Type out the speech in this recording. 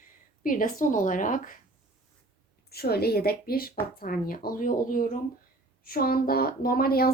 Bir de son olarak şöyle yedek bir battaniye alıyor oluyorum. Şu anda normalde yaz